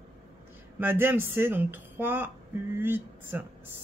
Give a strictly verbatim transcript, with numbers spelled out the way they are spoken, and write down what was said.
Ma D M C, donc trois, huit,